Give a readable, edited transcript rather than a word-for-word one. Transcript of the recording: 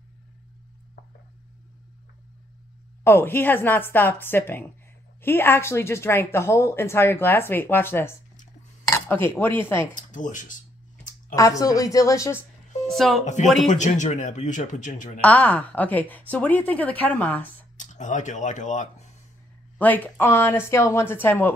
Oh, he has not stopped sipping. He actually just drank the whole entire glass. Wait, watch this. Okay, what do you think? Delicious. Absolutely delicious. So I forgot to put ginger in that, but usually I put ginger in that. Ah, okay. So what do you think of the Ketemos? I like it. I like it a lot. Like on a scale of 1 to 10, what